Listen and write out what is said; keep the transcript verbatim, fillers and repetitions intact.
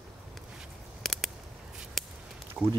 Gute.